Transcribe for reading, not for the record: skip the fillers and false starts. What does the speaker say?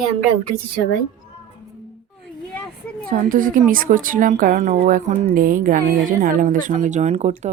আমরা উঠেছি সবাই। সন্তোষীকে মিস করছিলাম, কারণ ও এখন নেই, গ্রামে গেছে, নাহলে আমাদের সঙ্গে জয়েন করতো।